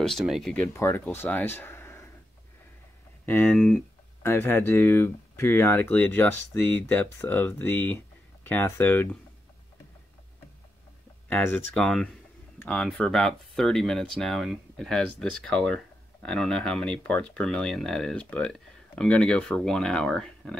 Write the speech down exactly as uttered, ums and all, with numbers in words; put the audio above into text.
To make a good particle size. And I've had to periodically adjust the depth of the cathode as it's gone on for about thirty minutes now, and it has this color. I don't know how many parts per million that is, but I'm gonna go for one hour, and